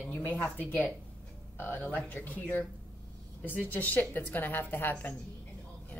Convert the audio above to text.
You may have to get an electric heater. This is just shit that's going to have to happen.